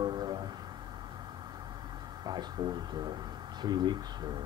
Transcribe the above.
I suppose 3 weeks or.